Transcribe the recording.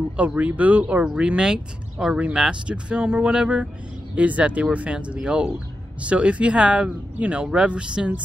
A reboot or remake or remastered film or whatever is that they were fans of the old. So if you have, you know, reverence.